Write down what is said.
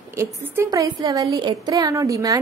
Existing price ലെവലിൽ എത്രയാണോ demand.